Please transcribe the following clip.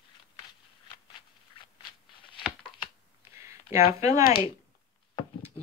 Yeah, I feel like